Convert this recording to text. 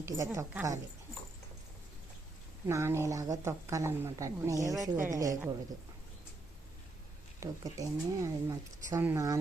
నీట్గా తొక్కాలి, నానేలాగా తొక్కాలన్నమాట. అట్నే వేసి వదిలేయకూడదు. తొక్కితేనే అది మొత్తం.